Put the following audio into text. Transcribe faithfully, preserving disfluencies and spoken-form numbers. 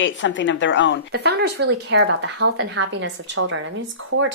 Something of their own. The founders really care about the health and happiness of children. I mean, it's core.